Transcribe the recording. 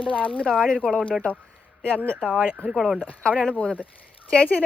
അങ്ങ് താഴെ ഒരു കുളമുണ്ട് കേട്ടോ. അങ്ങ് താഴെ ഒരു കുളമുണ്ട്, അവിടെയാണ് പോകുന്നത്. ചേച്ചി.